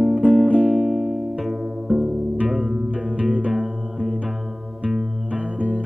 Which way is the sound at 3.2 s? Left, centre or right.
Right.